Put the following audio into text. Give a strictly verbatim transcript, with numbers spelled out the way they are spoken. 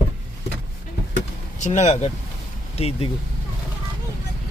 చిన్నగా గట్టి దిగు.